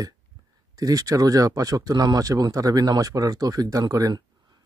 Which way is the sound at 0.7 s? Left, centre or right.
Right.